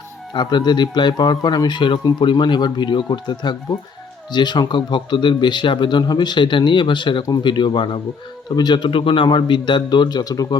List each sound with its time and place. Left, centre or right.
0.3 s speech: left